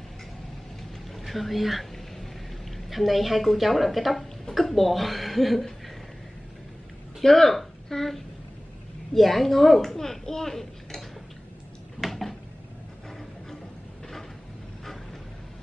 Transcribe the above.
Rồi à, hôm nay hai cô cháu làm cái tóc couple. Ngon không? Dạ ngon. Dạ.